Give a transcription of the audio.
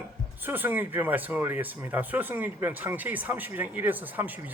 수성경집회 말씀을 올리겠습니다. 수성경집회는 창세기 32장 1에서 32절.